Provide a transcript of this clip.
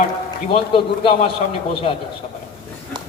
জীবন্ত দুর্গা আমার সামনে বসে আছে সবাই।